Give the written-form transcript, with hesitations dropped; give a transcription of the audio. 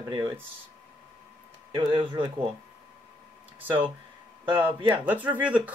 Video. It was really cool. So, yeah, let's review the